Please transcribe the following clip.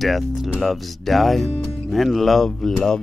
Death loves dying and love loves.